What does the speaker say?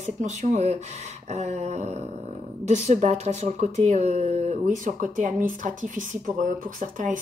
Cette notion de se battre sur le côté, oui, sur le côté administratif ici pour certains.